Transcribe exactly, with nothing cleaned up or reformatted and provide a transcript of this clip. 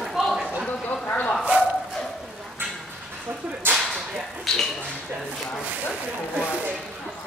Go, go, go, Carla. That's what it looks like. Yeah.